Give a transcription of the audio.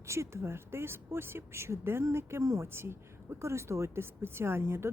Четвертий спосіб – щоденник емоцій. Використовуйте спеціальні